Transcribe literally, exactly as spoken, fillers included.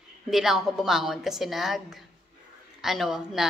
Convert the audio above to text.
Hindi lang ako bumangon kasi nag, ano, na.